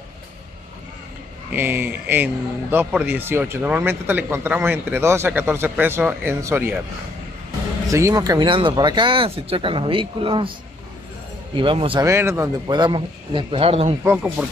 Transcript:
En 2 por 18. Normalmente esta la encontramos entre 12 a 14 pesos en Soriana. Seguimos caminando para acá, se chocan los vehículos y vamos a ver donde podamos despejarnos un poco porque